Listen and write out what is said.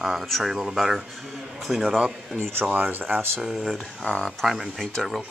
tray a little better. Clean it up, neutralize the acid, prime it and paint it real